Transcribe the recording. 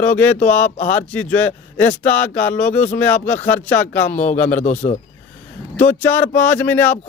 करोगे तो आप हर चीज़ जो है स्टॉक कर लोगे, उसमें आपका खर्चा कम होगा मेरे दोस्तों। तो 4-5 महीने आप।